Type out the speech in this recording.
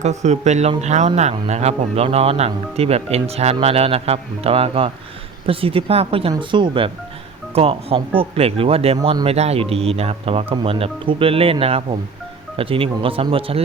ก็คือเป็นรองเท้าหนังนะครับผมรองเท้าหนังที่แบบ enchant มาแล้วนะครับผมแต่ว่าก็ประสิทธิภาพก็ยังสู้แบบ เกราะของพวกเหล็กหรือว่า diamond ไม่ได้อยู่ดีนะครับ แต่ว่าก็เหมือนแบบทุบเล่นๆนะครับผมแล้วทีนี้ผมก็สำรวจชั้น